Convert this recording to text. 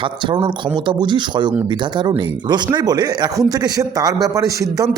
হাত ছাড়ানোর ক্ষমতা বুঝি স্বয়ং বিধাতারও নেই। রোশনাই বলে এখন থেকে সে তার ব্যাপারে সিদ্ধান্ত।